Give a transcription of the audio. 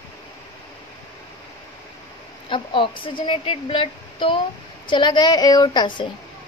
अब oxygenated blood तो चला गया एओर्टा से।